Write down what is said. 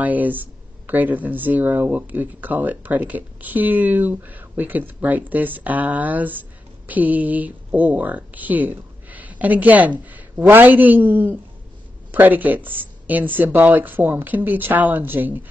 Y is greater than 0. We could call it predicate Q. We could write this as P or Q. And again, writing predicates in symbolic form can be challenging.